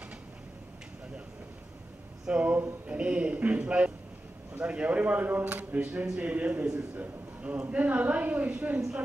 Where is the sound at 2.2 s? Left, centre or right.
Right.